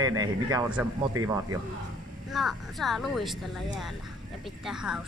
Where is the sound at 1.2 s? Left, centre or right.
Right.